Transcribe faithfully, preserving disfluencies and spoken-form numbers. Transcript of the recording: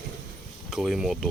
Клеймо.